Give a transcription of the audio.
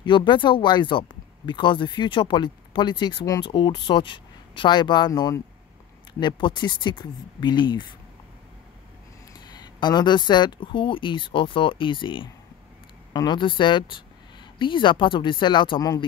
You better wise up because the future politics won't hold such tribal non-nepotistic belief. Another said, who is Arthur Eze? Another said, these are part of the sellout among the